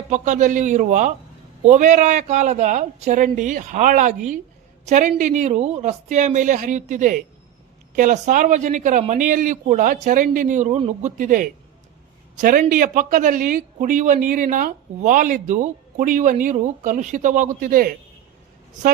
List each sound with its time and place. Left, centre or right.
0.1 s a man's voice: right